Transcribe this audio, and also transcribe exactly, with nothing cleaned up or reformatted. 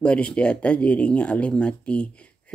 Baris di atas dirinya alih mati.